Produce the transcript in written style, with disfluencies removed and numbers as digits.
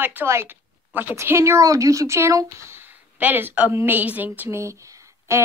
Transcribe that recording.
To like a 10-year-old YouTube channel, that is amazing to me.